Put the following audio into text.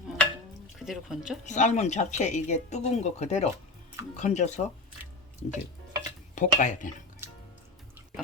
그대로 건져? 삶은 자체 이게 뜨거운 거 그대로 건져서 이제 볶아야 되는 거야.